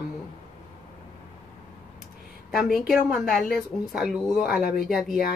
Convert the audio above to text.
También quiero mandarles un saludo a la bella Diana.